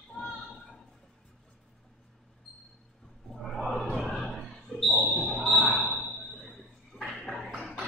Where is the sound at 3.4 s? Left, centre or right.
Centre.